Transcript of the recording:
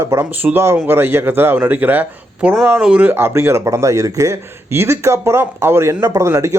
படம் சுதா கொங்கரா இயக்கத்தில் அவர் நடிக்கிற புறநானூறு அப்படிங்கிற படம் தான் இருக்குது. இதுக்கப்புறம் அவர் என்ன படத்தில் நடிக்க